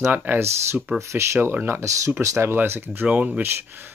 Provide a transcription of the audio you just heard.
Not as superficial or not as super stabilized like a drone, which